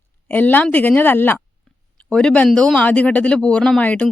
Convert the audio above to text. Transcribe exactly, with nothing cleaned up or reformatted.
എല്ലാം തികഞ്ഞതല്ല. ഒരു ബന്ധവും ആദ്യഘട്ടത്തിൽ പൂർണ്ണമായിട്ടും.